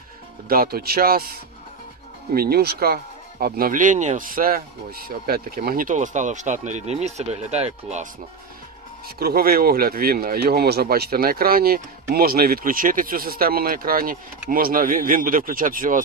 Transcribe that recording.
Дату, час, менюшка, обновлення, все. Ось, опять-таки, магнітола стала в штатне рідне місце, виглядає класно. Ось круговий огляд, його можна бачити на екрані, можна і відключити цю систему на екрані, він буде включатися у вас.